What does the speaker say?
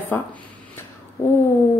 و.